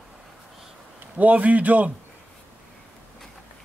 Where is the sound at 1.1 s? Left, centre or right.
Right.